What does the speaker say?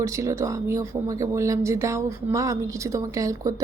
করছিল। তো আমিও ফুমাকে বললাম যে দাও ফুমা, আমি কিছু তোমাকে হেল্প করতে।